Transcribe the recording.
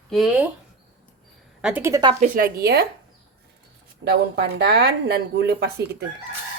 Okey. Nanti kita tapis lagi ya. Daun pandan dan gula pasir kita.